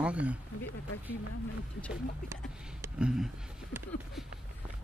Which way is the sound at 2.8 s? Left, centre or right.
Centre.